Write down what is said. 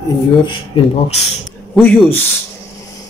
In your inbox. We use.